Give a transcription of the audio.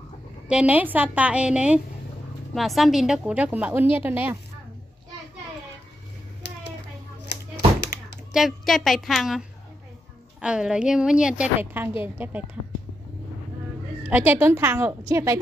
Ces neb xa tas es neb mam xa npis rau kuv rau kuv mam ua nyiaj rau neb. Caij pais thas os. Lawv yeej muab nyiaj caij pais thas ces caij pais thas. Caij tuab thas, tsis yog pais.